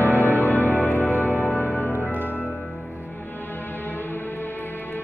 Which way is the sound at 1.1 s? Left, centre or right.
Right.